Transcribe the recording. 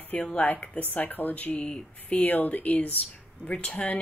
Feel like the psychology field is returning.